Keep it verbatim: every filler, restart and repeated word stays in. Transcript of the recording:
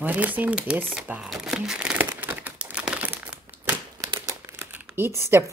What is in this bag? It's the